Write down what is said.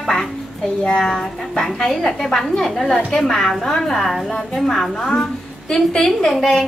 Bạn thì các bạn thấy là cái bánh này nó lên cái màu, nó là lên cái màu nó tím tím đen đen.